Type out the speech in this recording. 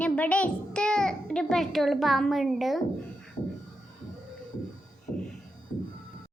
ഇവിടെ ഒരു petrol pump ഉണ്ട്.